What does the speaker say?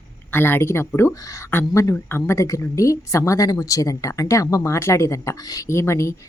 అలా అడిగినప్పుడు అమ్మ దగ్గర నుండి సమాధానం వచ్చేదంట. అంటే అమ్మ మాట్లాడేదంట. ఏమని?